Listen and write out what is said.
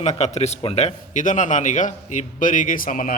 ಕತ್ತರಿಸ್ಕೊಂಡೆ. ಇದನ್ನು ನಾನೀಗ ಇಬ್ಬರಿಗೆ ಸಮನಾಗಿ.